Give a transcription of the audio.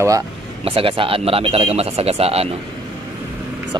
Masagasaan, marami talaga masasagasaan, no? Sa